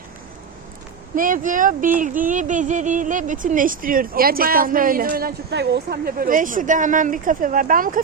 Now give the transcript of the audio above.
Ne yazıyor? Bilgiyi beceriyle bütünleştiriyoruz. Gerçekten de öyle. Yeni öğrenen çocuklar olsam bile böyle Ve şurada hemen bir kafe var. Ben bu kafe